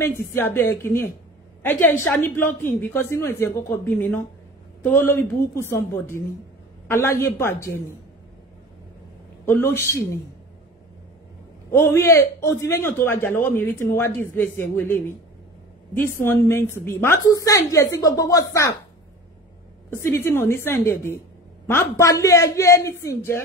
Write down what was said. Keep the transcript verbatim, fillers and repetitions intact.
Sí abẹ́ kínní ẹ̀. Ẹ jẹ́ ìṣá ní blocking because inú ẹ̀ tí ẹ̀ kọ́kọ́ bí mi ná. Toró lórí burúkú somebody ni. Aláyé bàjẹ́ ni. Olóṣì ni. Orí ẹ̀ o ti réyàn tó rajà lọ́wọ́ mi rí tí mo wá disgrace ẹ̀wọ́ eléyìí. This one meant to be. Màá tún send ẹ̀ sí gbogbo WhatsApp. Síbi tí mo ní send ẹ̀ dé. Màá balẹ̀ ayé anything jẹ́.